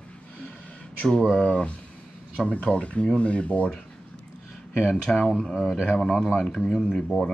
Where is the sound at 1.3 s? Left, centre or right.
Left.